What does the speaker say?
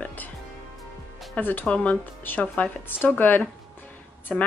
It has a 12-month shelf life. It's still good. It's a